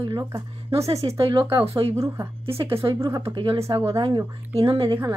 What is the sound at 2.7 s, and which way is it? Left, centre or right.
Speech, right.